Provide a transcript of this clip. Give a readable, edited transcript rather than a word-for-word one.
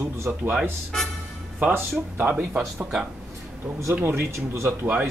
Dos atuais. Fácil, tá? Bem fácil de tocar. Tô usando um ritmo dos atuais.